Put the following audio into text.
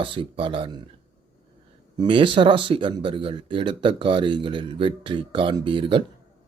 ராசி பலன். மேசராசி அன்பர்கள் எடுத்த காரியங்களில் வெற்றி காண்பீர்கள்.